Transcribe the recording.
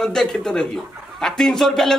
देखते रहियो। आ 300 रुपया।